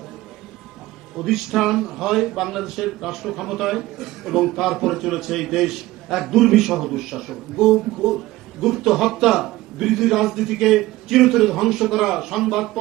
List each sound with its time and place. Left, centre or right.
1.1 s a man's voice: centre